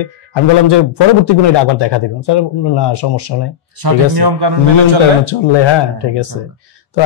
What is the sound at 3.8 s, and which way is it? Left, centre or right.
A man's voice, right.